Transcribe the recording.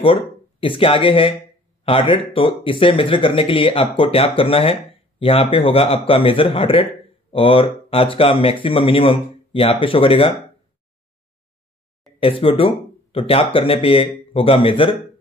Code. इसके आगे है हार्ट रेट, तो इसे मेजर करने के लिए आपको टैप करना है। यहाँ पे होगा आपका major heart rate और आज का मैक्सिमम मिनिमम यहाँ पे शो करेगा। SpO2, तो टैप करने पे ये होगा मेजर।